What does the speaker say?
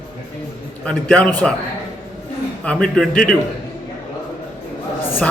आणि त्यानुसार आम्ही 22 6.